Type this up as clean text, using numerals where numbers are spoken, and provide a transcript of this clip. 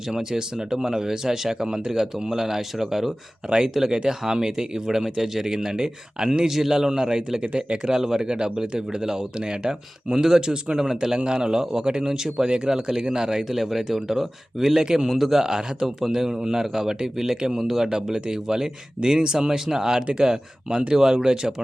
జమ చేస్తున్నట్టు మన వ్యవసాయ శాఖ మంత్రిగా తుమ్మల నాగేశ్వరరావు గారు రైతులకైతే హామీ అయితే ఇవ్వడం అయితే జరిగిందండి. అన్ని జిల్లాలో ఉన్న రైతులకైతే ఎకరాల వారీగా డబ్బులు అయితే విడుదల అవుతున్నాయట. ముందుగా చూసుకుంటే మన తెలంగాణలో 1 నుంచి 10 ఎకరాలు కలిగిన రైతులు ఎవరైతే ఉంటారో వీళ్ళకే ముందుగా అర్హత పొంది ఉన్నారు కాబట్టి వీళ్ళకే ముందుగా డబ్బులు అయితే ఇవ్వాలి. దీనికి సంబంధించిన ఆర్థిక మంత్రి వారు కూడా చెప్పడం.